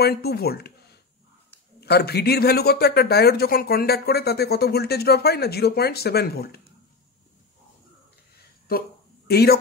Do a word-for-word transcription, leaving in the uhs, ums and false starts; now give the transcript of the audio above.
Point two volt. আর ভিডির value কত? একটা diode যখন কন্ডাক্ট করে, তাতে কত ভোল্টেজ ড্রপ হয় না zero point seven volt. তো এইরকম।